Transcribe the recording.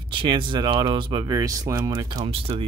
Chances at autos, but very slim when it comes to the